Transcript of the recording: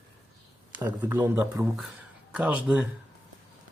Tak wygląda próg. Każdy.